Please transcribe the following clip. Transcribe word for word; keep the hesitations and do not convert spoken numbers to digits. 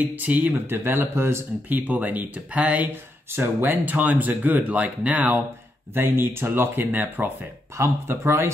Team of developers and people they need to pay. So when times are good, like now, they need to lock in their profit, pump the price.